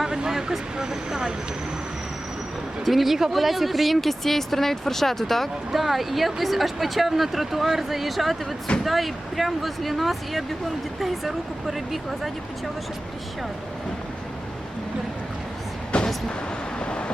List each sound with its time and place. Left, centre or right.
0.3 s speech: centre
2.8 s speech: centre
5.7 s speech: centre
16.8 s vehicle: left